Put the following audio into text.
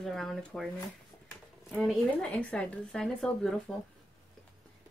Around the corner. And even the inside, the design is so beautiful.